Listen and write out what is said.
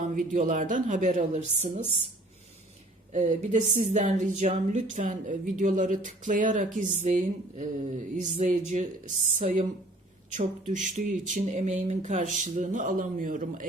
Videolardan haber alırsınız. Bir de sizden ricam, lütfen videoları tıklayarak izleyin. İzleyici sayım çok düştüğü için emeğimin karşılığını alamıyorum.